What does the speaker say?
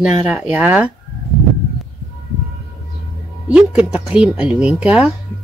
رائعة. يمكن تقليم الوينكا.